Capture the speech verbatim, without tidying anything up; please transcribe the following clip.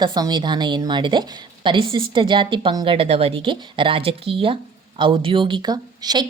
ಸಂವಿಧಾನ ಏನು ಮಾಡಿದೆ? ಪರಿಶಿಷ್ಟ ಜಾತಿ ಪಂಗಡದವರಿಗೆ ರಾಜಕೀಯ, ಔದ್ಯೋಗಿಕ, ಶೈಕ್ಷಣಿಕ.